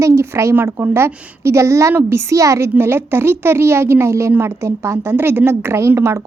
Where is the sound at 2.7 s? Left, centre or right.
Right.